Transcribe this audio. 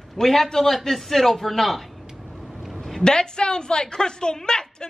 We have to let this sit overnight. That sounds like crystal meth to